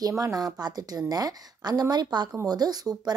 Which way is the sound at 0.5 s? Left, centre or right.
Right.